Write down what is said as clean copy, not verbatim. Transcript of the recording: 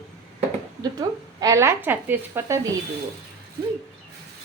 দুটো এলাচ আর তেজপাতা দিয়ে দেবো।